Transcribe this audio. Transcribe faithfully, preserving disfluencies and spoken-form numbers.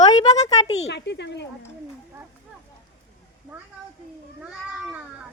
ही बघा काठी. काठी चांगली आहे.